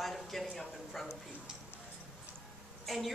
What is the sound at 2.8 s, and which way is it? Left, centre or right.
Speech, centre.